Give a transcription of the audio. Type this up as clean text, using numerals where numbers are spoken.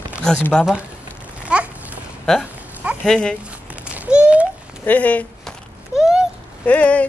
Qasim Baba? Huh? Hey, hey. Hey, hey. Hey.